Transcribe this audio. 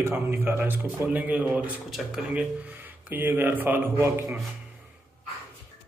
काम नहीं कर रहा है। इसको खोलेंगे और इसको चेक करेंगे कि ये गैर फ़आल हुआ क्यों है।